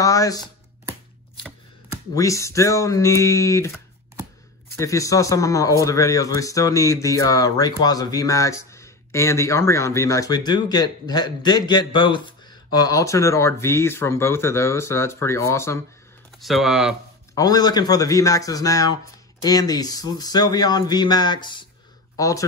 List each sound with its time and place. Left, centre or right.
0.0 s a sound: centre
2.1 s a man's voice: centre
4.7 s a man's voice: centre
16.3 s speech: centre
17.4 s a man's voice: centre